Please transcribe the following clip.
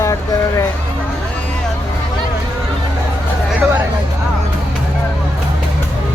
ಆಡ್ತಾರೆ.